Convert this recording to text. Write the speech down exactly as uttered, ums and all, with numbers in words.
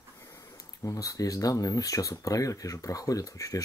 У нас есть данные, ну сейчас вот проверки же проходят в учреждении.